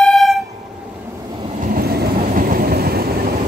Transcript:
(no speech)